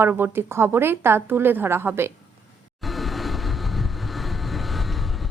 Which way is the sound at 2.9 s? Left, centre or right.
Centre.